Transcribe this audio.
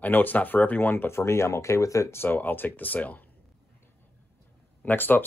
I know it's not for everyone, but for me, I'm okay with it, so I'll take the sale. Next up,